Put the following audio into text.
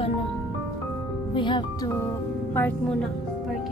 Ano, we have to park muna. Park.